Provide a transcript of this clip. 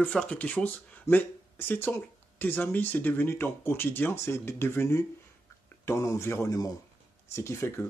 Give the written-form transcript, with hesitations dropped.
Faire quelque chose, mais ce sont tes amis, c'est devenu ton quotidien, c'est devenu ton environnement. Ce qui fait que